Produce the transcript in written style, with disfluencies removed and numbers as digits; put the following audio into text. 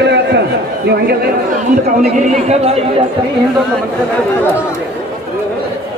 ನೀವು ಹಂಗೆ ಮುಂದಕ್ಕೆ ಅವನಿಗೆ ಈ ಕಾಲ ಇಲ್ಲಿ ಹತ್ರಿ, ಹಿಂದೊಂದು ಮತ್ತೆ.